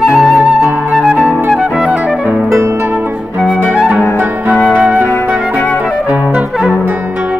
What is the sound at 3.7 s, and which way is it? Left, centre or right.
Flute, centre.